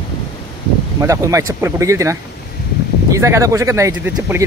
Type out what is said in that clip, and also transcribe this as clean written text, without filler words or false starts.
मला दाखवतो माझी चप्पल कुठे गेली ना, ती जागा दाखवू शकत नाही जिथे चप्पल गेली.